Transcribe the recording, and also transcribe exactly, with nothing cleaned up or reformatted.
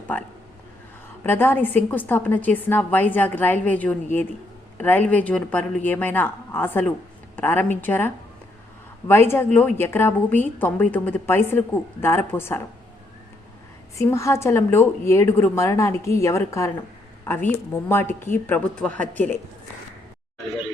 చెప్పాలి. ప్రధాని శంకుస్థాపన చేసిన వైజాగ్ రైల్వే జోన్ ఏది? రైల్వే జోన్ పనులు ఏమైనా అసలు ప్రారంభించారా? వైజాగ్లో ఎకరా భూమి తొంభై తొమ్మిది పైసలకు దారపోశారు. సింహాచలంలో ఏడుగురు మరణానికి ఎవరు కారణం? అవి ముమ్మాటికి ప్రభుత్వ హత్యలే.